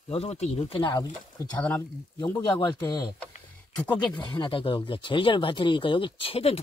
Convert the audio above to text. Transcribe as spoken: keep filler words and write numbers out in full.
여기서부터 이렇게 나 아버지, 그 작은 아버지, 영복이하고 할 때 두껍게 해놨다. 여기가 제일 잘 받으니까 여기 최대한.